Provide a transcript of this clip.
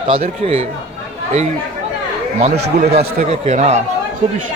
তাদেরকে এই মানুষগুলোর কাছ থেকে কেনা খুবই।